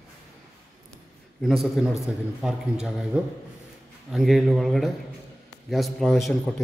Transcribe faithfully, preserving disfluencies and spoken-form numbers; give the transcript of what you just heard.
ಇನ್ನೊಂದು ಸತಿ ನೋಡ್ತಾ ಇದ್ದೀನಿ, ಪಾರ್ಕಿಂಗ್ ಜಾಗ ಇದು. ಹಂಗೆ ಇಲ್ಲಿ ಒಳಗಡೆ ಗ್ಯಾಸ್ ಪ್ರಾವಿಷನ್ ಕೊಟ್ಟಿದ್ದಾರೆ.